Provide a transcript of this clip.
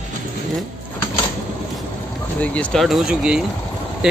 ये देखिए स्टार्ट हो चुकी है ये।